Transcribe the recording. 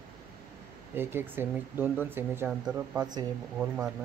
1-1 semi, 2-2 सेमीच्या अंतरावर 5 hole मारणार.